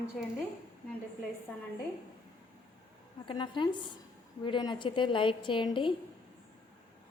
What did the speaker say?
చేయండి, నేను రిప్లై ఇస్తానండి. ఓకేనా ఫ్రెండ్స్? వీడియో నచ్చితే లైక్ చేయండి.